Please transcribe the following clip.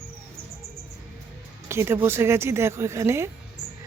খেতে বসে গেছি, দেখো এখানে।